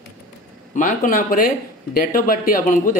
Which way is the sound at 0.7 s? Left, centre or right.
Left.